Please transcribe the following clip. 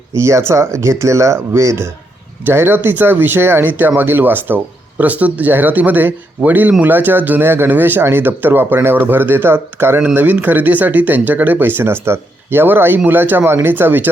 याचा घेतलेला वेध. जाहिरातीचा विषय आणि त्यामागील वास्तव. प्रस्तुत जाहिरातीमध्ये वडील मुलाच्या जुन्या गणवेश आणि दप्तर वापरण्यावर भर देतात, कारण नवीन खरेदीसाठी त्यांच्याकडे पैसे नसतात. यावर आई मुलाच्या मागणीचा विचार.